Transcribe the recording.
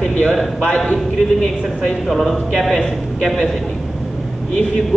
Failure by increasing exercise tolerance capacity. If you go